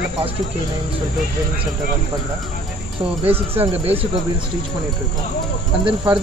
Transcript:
Positive K9 சொல்லிட்டு ஒரு training centre run பண்ணுறேன். ஸோ பேசிக்ஸாக அங்கே பேசிக் ஒபீடியன்ஸ் டீச் பண்ணிகிட்ருக்கோம். And then further.